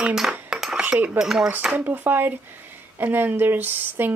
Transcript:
shape but more simplified. And then there's things.